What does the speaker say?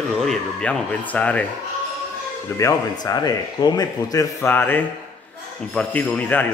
Errori e dobbiamo pensare come poter fare un partito unitario.